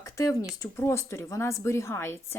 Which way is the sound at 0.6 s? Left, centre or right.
Left.